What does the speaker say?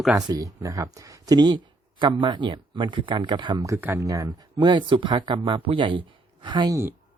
กราศีนะครับ ทีนี้กรรมะเนี่ยมันคือการกระทำคือการงาน เมื่อสุภกรรมะผู้ใหญ่ให้